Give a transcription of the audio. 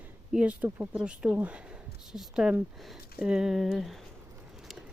Jest tu po prostu system.